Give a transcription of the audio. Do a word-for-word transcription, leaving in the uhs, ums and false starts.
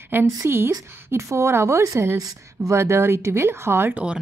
And sees it for ourselves whether it will halt or.